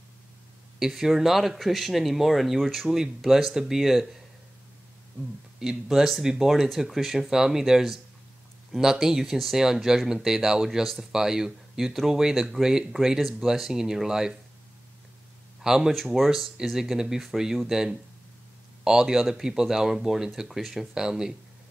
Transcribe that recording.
If you're not a Christian anymore and you were truly blessed to be born into a Christian family, there's nothing you can say on Judgment Day that will justify you. You threw away the greatest blessing in your life. How much worse is it going to be for you than all the other people that weren't born into a Christian family?